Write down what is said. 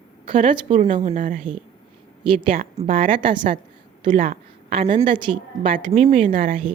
खरंच पूर्ण होणार आहे. येत्या 12 तासात तुला आनंदाची बातमी मिळणार आहे.